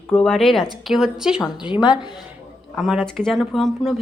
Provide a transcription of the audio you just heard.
শুক্রবারের আজকে হচ্ছে সন্তোষী মার, আমার আজকে যেন সম্পূর্ণ।